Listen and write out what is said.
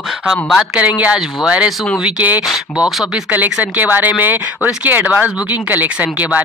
हम बात करेंगे आज वायरस मूवी के box office collection के बारे में और इसके advance booking collection के बारे।